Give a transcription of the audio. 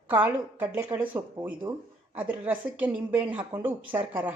ಕಾಳು ಕಡಲೆಕಾಳು ಸೊಪ್ಪು ಇದು. ಅದರ ರಸಕ್ಕೆ ನಿಂಬೆಹಣ್ಣು ಹಾಕ್ಕೊಂಡು ಉಪ್ಸಾರು ಖಾರ.